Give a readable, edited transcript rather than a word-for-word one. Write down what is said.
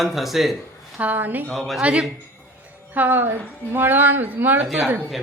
થશે. હા, નહીં. તો પછી? હજી હા, મળવાનું જ મળતું જ. હજી આખું.